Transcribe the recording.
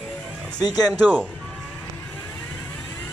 Free game two.